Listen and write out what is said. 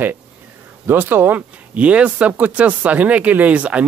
है। दोस्तों, ये सब कुछ सहने के लिए इस।